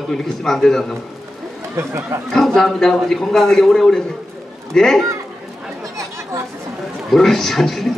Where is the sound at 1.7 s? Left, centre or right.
Right.